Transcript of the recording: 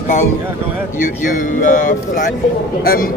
About Yeah, go ahead. You fly.